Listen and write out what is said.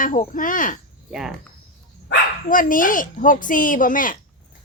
65 จ้า งวดนี้64บ่แม่